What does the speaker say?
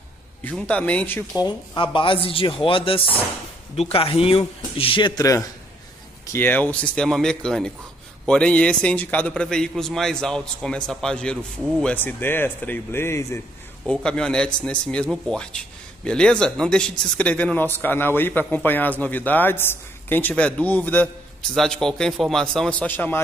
Juntamente com a base de rodas do carrinho Getran, que é o sistema mecânico. Porém, esse é indicado para veículos mais altos, como essa Pajero Full, S10, Trailblazer ou caminhonetes nesse mesmo porte. Beleza? Não deixe de se inscrever no nosso canal aí para acompanhar as novidades. Quem tiver dúvida, precisar de qualquer informação, é só chamar.